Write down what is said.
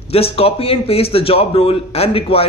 Just copy and paste the job role and requirement.